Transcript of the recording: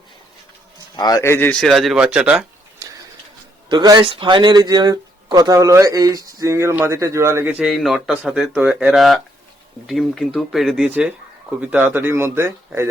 আর এই যে সিরাজির বাচ্চাটা। তো গাইস ফাইনালি যে কথা হলো, এই সিঙ্গেল মাদিটা জোড়া লেগেছে এই নটটার সাথে। তো এরা ডিম কিন্তু পেড়ে দিয়েছে খুবই তাড়াতাড়ির মধ্যে। এই।